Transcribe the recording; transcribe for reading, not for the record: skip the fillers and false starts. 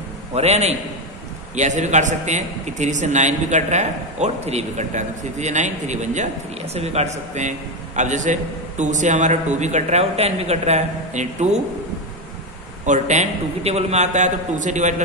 हो रहे हैं नहीं? ये ऐसे भी काट सकते हैं कि 3 से 9 भी कट रहा है और 3 भी कट रहा है, तो 3 3 9 3 1 जा 3, ऐसे भी काट सकते हैं। अब जैसे 2 से हमारा 2 भी कट रहा है और 10 भी कट रहा है, यानी 2 और 10 2 की टेबल में आता है तो 2 से डिवाइड कर।